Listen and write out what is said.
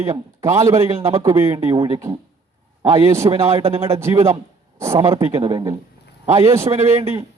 കാൽവരിയിൽ നമുക്ക് വേണ്ടി ഒഴുക്കി. ആ യേശുവിനായിട്ട് നിങ്ങളുടെ ജീവിതം സമർപ്പിക്കുന്നുവെങ്കിൽ, ആ യേശുവിന് വേണ്ടി.